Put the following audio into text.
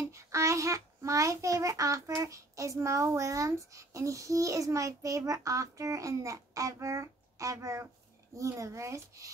And my favorite author is Mo Willems, and he is my favorite author in the ever, ever universe.